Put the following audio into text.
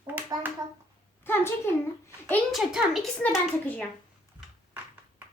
O ben tak. Tamam, çek elini. Elini çek, tamam, ikisini de ben takacağım.